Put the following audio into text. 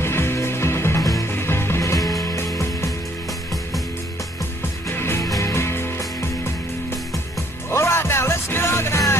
All right, now let's get organized.